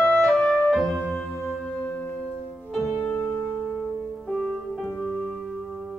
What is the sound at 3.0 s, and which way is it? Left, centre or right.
Music, left.